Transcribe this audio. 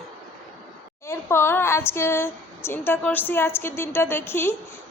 এরপর আজকে চিন্তা করছি আজকের দিনটা দেখি।